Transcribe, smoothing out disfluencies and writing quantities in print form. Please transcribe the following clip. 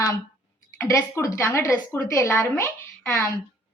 Dress கொடுத்துட்டாங்க. Dress கொடுத்து எல்லாருமே.